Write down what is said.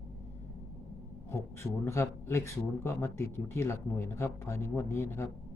60 นะครับ เลข0ก็มาติดอยู่ที่หลักหน่วยนะครับ ภายในงวดนี้นะครับ